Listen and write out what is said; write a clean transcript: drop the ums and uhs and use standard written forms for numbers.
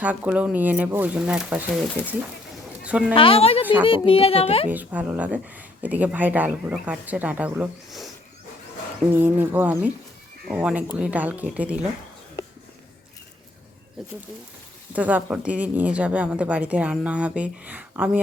শাকগুলোও নিয়ে নেব, ওই জন্য এক পাশে রেখেছি। সজনে শাকও কিন্তু খেতে বেশ ভালো লাগে। এদিকে ভাই ডালগুলো কাটছে, ডাঁটাগুলো নিয়ে নেব আমি। ও অনেকগুলি ডাল কেটে দিল। তো তারপর দিদি নিয়ে যাবে, আমাদের বাড়িতে রান্না হবে। আমি।